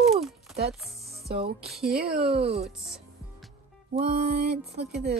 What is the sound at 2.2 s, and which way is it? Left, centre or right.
Music, right.